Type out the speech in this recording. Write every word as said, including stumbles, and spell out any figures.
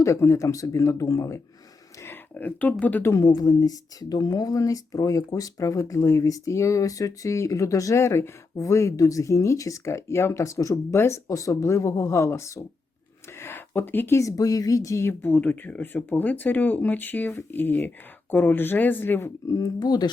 Як вони там собі надумали. Тут буде домовленість, домовленість про якусь справедливість. І ось оці людожери вийдуть з Генічеська, я вам так скажу, без особливого галасу. От якісь бойові дії будуть. Ось по лицарю мечів і король жезлів. Буде.